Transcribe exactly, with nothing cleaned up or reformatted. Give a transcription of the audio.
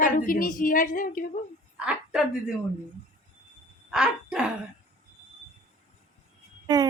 ঢুকিয়ে নিয়ে শুয়ে আছে দেখো কিরকম। আটটা দিদিমণি, আটটা। হ্যাঁ।